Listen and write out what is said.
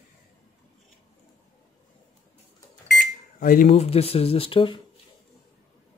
I removed this resistor.